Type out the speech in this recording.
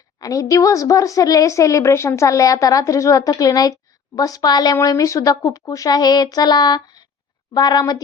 आणि दिवसभर सेलिब्रेशन चाललंय. आता रात्री सुद्धा थकले नाहीत. बसपा आल्यामुळे मी सुद्धा खूप खुश आहे. चला बारामती.